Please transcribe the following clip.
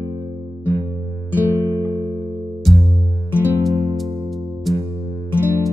(no speech)